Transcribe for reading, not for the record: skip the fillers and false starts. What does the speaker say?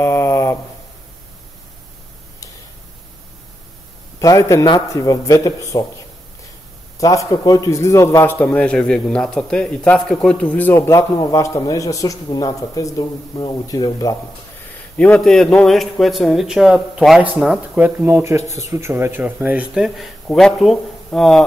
Правите NAT и в двете посоки. Трафика, който излиза от вашата мрежа, вие го натвате, и трафика, който влиза обратно във вашата мрежа, също го натвате, за да отиде обратно. Имате едно нещо, което се нарича twice NAT, което много често се случва вече в мрежите, когато